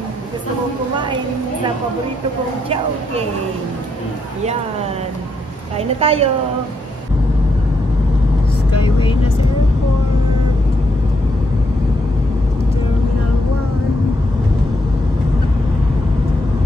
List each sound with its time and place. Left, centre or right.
0.9 s a woman's voice: centre
5.8 s a woman's voice: centre